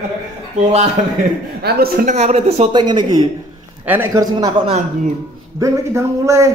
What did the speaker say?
Pulang. Aku seneng aku nek syuting ngene iki. Enek gor sing nakok nanggur. Beng iki ndang mulai.